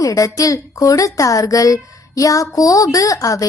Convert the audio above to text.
இடத்தில் கொடுத்தார்கள். யாக்கோபு.